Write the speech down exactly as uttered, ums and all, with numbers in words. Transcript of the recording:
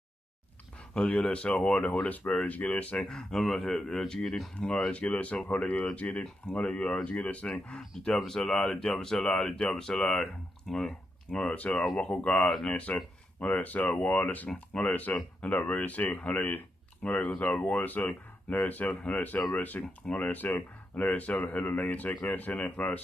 Get us so hard, the Holy Spirit, get us saying, get it, get us so hard, get it, get us saying, the devil's a lie, the devil's a lie, the devil's a lie. So I walk with God, and so, so water, so, and that very say, I so water, so, so, so, so, so, so, so, so, so, first.